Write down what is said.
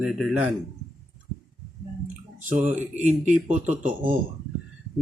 Netherlands. So, hindi po totoo.